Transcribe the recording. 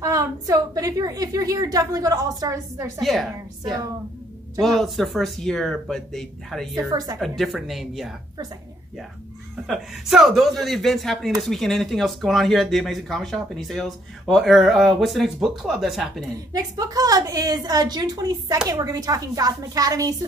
But if you're here, definitely go to All Stars. This is their second year. So well, it's their first year, but they had a year, a different name. Yeah. First, second year. Yeah. So those are the events happening this weekend. Anything else going on here at the Amazing Comic Shop? Any sales? Or what's the next book club that's happening? Next book club is June 22nd. We're going to be talking Gotham Academy. So